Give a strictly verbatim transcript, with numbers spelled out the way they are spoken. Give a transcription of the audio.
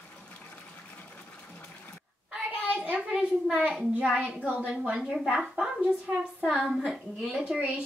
Alright guys, I'm finished with my giant golden wonder bath bomb. Just have some glittery